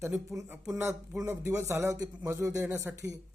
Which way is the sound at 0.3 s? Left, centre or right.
Centre.